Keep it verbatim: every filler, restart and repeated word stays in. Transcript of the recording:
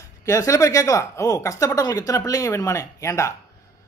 சில பேர் கேட்கலாம், ஓ கஷ்டப்பட்டவங்களுக்கு இத்தனை பிள்ளைங்க வேணுமானே. ஏன்டா?